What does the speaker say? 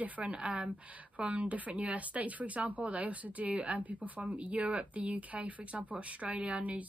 From different US states, for example. They also do people from Europe, the UK, for example, Australia, New